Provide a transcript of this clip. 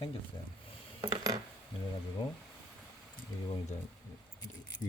생겼어요. 그래가지고 여기 보면 이제.